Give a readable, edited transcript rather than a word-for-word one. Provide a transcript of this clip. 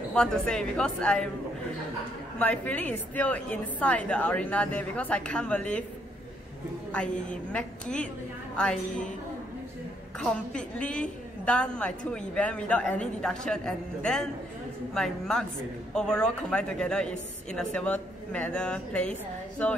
Want to say because my feeling is still inside the arena there because I can't believe I make it. I completely done my two events without any deduction, and then my marks overall combined together is in a silver medal place. So.